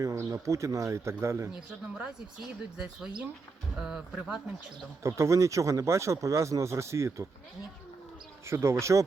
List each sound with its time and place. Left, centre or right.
0.0 s speech: right
1.5 s speech: centre
5.0 s speech: right
8.4 s speech: right